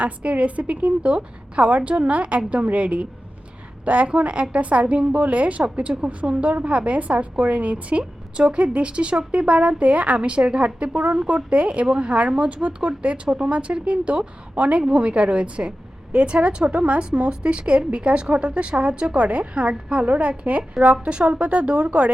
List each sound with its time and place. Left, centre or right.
0.0 s a woman's voice: right